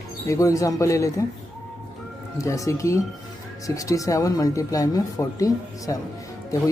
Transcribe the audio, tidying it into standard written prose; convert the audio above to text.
एक और एग्जांपल ले लेते हैं, जैसे कि 67 मल्टीप्लाई में 47। देखो।